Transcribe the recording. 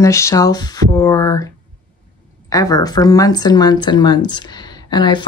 The shelf for ever, for months and months and months. And I